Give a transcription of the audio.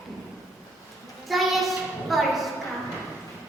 To jest Polska.